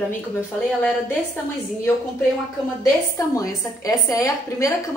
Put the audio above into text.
Pra mim, como eu falei, ela era desse tamanhozinho e eu comprei uma cama desse tamanho. Essa é a primeira cama.